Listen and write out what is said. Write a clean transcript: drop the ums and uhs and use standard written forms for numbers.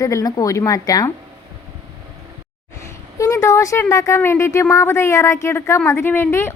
ഇതിൽ നിന്ന് കോരി മാറ്റാം. ഇനി ദോശ ഉണ്ടാക്കാൻ വേണ്ടിയിട്ട് മാവ് തയ്യാറാക്കിയെടുക്കാം. അതിനുവേണ്ടി